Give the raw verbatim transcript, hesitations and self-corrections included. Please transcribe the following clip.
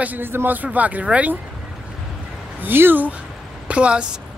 Question is the most provocative. Ready? You plus.